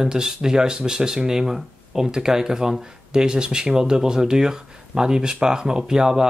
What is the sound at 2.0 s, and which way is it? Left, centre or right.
Speech, centre.